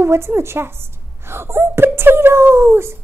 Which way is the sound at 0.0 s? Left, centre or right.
Right.